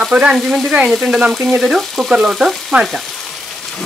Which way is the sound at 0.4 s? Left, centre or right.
Centre.